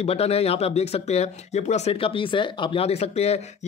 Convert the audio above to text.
Button है, यहाँ पे आप देख सकते हैं। ये पूरा सेट का पीस है, आप यहाँ देख सकते हैं।